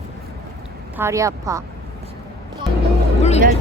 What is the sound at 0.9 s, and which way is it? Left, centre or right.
Speech, centre.